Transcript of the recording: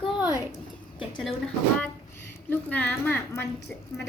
ก็อยากจะรู้นะคะว่า ลูกน้ำอ่ะมัน